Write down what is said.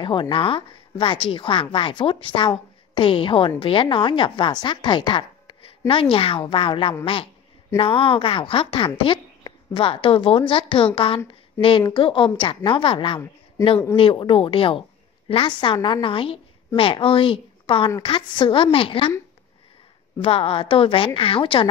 Hồn nó, và chỉ khoảng vài phút sau thì hồn vía nó nhập vào xác thầy thật. Nó nhào vào lòng mẹ, nó gào khóc thảm thiết. Vợ tôi vốn rất thương con nên cứ ôm chặt nó vào lòng, nựng nịu đủ điều. Lát sau nó nói, mẹ ơi, con khát sữa mẹ lắm. Vợ tôi vén áo cho nó.